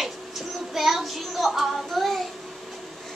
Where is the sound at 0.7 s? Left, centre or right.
Centre.